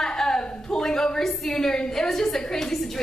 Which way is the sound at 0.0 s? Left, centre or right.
Centre.